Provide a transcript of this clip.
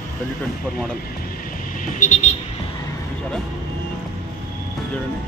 2024 model చూసారా? చూడండి.